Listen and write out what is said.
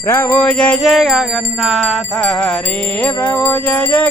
प्रभु जय जय जगन्नाथ हरे, प्रभु जय जय।